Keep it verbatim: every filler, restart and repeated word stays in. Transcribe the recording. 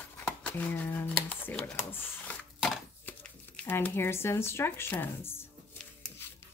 And let's see what else. And here's the instructions.